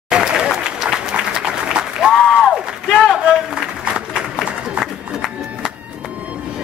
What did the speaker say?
Yeah, baby!